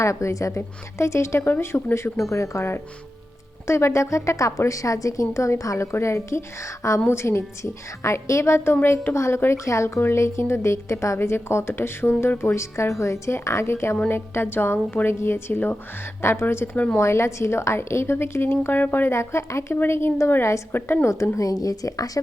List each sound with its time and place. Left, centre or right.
0.0 s a woman's voice: left
16.7 s a woman's voice: left
17.0 s speech: left
21.3 s speech: left